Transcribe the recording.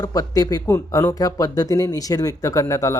पत्ते फेकून अनोख्या पद्धतीने निषेध व्यक्त करण्यात आला.